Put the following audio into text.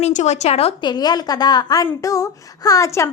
నుంచి వచ్చాడో తెలియాలి కదా అంటూ ఆ.